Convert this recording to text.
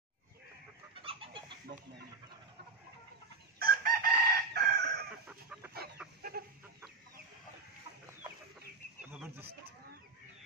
जबरदस्त।